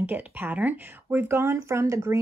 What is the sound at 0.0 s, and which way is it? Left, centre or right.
Speech, right.